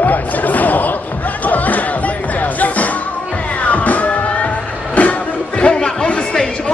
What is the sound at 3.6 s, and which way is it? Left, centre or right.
Music, left.